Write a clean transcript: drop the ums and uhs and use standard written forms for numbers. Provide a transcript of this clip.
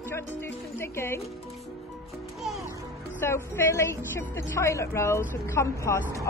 Do you want to do some digging? Yeah. So fill each of the toilet rolls with compost.